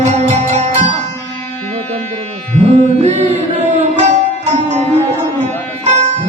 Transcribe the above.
Hare Ram.